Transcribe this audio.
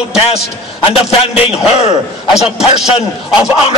Protest and defending her as a person of honour.